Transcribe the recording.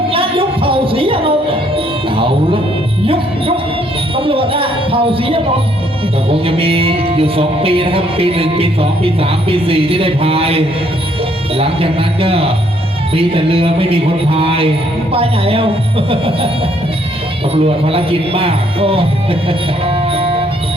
นั้นยุคเผ่าศรีอานนท์ เอาละ ยุคตำรวจนะเผ่าศรีอานนท์ ก็คงจะมีอยู่2 ปีนะครับ ปี1ปี2ปี3ปี4ที่ได้พาย หลังจากนั้นก็มีแต่เรือไม่มีคนพาย ไปไหนเอา ตำรวจภารกิจมาก โอ้